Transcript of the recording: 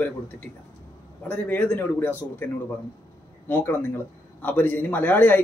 കൊടുത്തിട്ടില്ല. വളരെ വേദനയോടുകൂടി ആ സുഹൃത്ത് എന്നോട് പറഞ്ഞു, നോക്കണം നിങ്ങൾ അപരിചിത, ഇനി മലയാളി ആയി.